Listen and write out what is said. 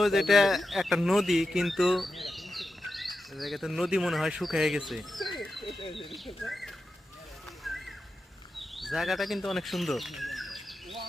যেটা একটা নদী, কিন্তু জায়গাতে নদী মনে হয় শুকিয়ে গেছে। জায়গাটা কিন্তু অনেক সুন্দর।